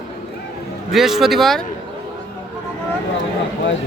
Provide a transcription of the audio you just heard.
বৃহস্পতিবার।